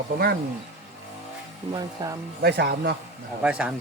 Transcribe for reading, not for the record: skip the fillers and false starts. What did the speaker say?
ประมาณ บ่าย 3 บ่าย 3เนาะ บ่าย 3